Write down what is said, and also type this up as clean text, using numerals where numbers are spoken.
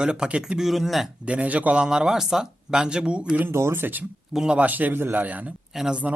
Böyle paketli bir ürünle deneyecek olanlar varsa bence bu ürün doğru seçim. Bununla başlayabilirler yani. En azından.